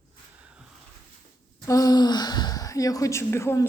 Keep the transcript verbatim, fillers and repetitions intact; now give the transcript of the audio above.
Я хочу бігом.